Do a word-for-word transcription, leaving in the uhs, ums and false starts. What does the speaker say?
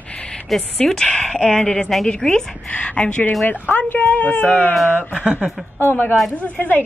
This suit, and it is ninety degrees. I'm shooting with Andre. What's up? Oh my god, this is his idea.